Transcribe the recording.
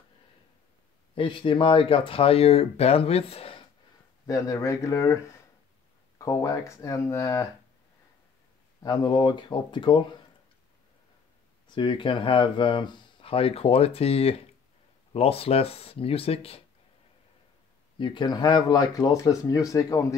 HDMI got higher bandwidth than the regular coax and analog optical, so you can have high quality lossless music. You can have like lossless music on